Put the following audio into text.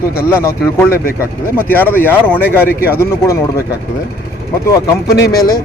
ಅಂತೆಲ್ಲ ನಾವು ತಿಳ್ಕೊಳ್ಳೇಬೇಕಾಗ್ತದೆ. ಮತ್ತು ಯಾರು ಹೊಣೆಗಾರಿಕೆ ಅದನ್ನು ಕೂಡ ನೋಡಬೇಕಾಗ್ತದೆ. ಮತ್ತು ಆ ಕಂಪನಿ ಮೇಲೆ.